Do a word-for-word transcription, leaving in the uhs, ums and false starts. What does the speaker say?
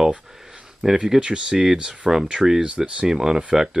And if you get your seeds from trees that seem unaffected,